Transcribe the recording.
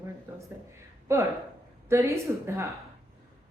म्हणतो असं. पण तरीसुद्धा.